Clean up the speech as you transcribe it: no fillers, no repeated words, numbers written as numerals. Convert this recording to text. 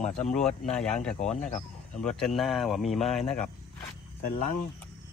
มาสำรวจหน้ายางแต่ก่อนนะครับสำรวจเส้นหน้าว่ามีไม้นะครับ เส้นหลัง